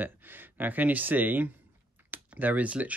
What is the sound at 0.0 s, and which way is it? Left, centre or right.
Speech, centre.